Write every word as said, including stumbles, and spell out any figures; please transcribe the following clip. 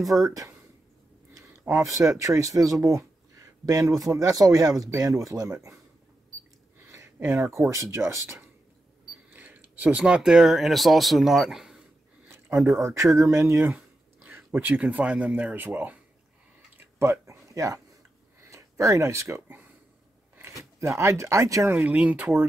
Invert, offset, trace visible, bandwidth limit. That's all we have is bandwidth limit and our coarse adjust. So it's not there, and it's also not under our trigger menu, which you can find them there as well. But yeah, very nice scope. Now I, I generally lean towards